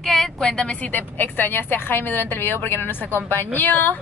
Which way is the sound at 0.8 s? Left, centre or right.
Left.